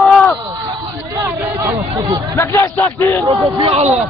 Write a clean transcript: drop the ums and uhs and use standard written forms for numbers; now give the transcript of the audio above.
لك ليش ساكتين؟ في الله.